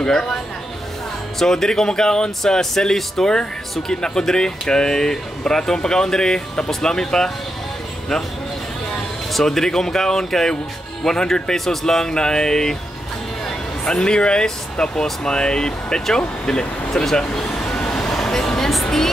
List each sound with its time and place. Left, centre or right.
0.0 s speech: centre
1.4 s speech: centre
9.3 s speech: centre